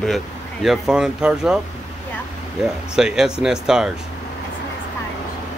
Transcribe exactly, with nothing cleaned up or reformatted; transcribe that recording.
Bit. You have fun at the tire shop? Yeah. Yeah. Say S and S Tires. S and S Tires.